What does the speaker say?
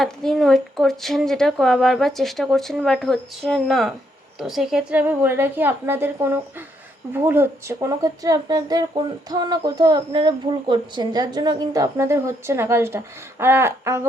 এতদিন ওয়েট করছেন, যেটা বারবার চেষ্টা করছেন বাট হচ্ছে না, তো সেক্ষেত্রে আমি বলে রাখি আপনাদের কোনো ভুল হচ্ছে, কোনো ক্ষেত্রে আপনাদের কোথাও না কোথাও আপনারা ভুল করছেন, যার জন্য কিন্তু আপনাদের হচ্ছে না কাজটা। আর।